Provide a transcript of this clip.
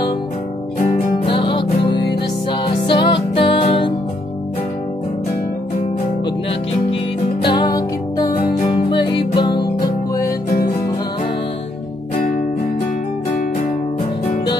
Na ako'y nasasaktan pag nakikita kitang may ibang kakwentuhan.